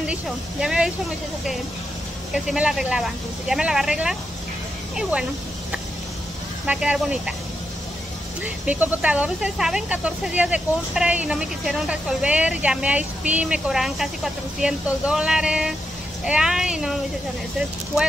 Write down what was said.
Dicho, ya me había dicho el muchacho que sí me la arreglaba, entonces ya me la va a arreglar y bueno, va a quedar bonita. Mi computador, ustedes saben, 14 días de compra y no me quisieron resolver. Llamé a HP, me cobraban casi $400. Ay, no, muchachos, ese fue.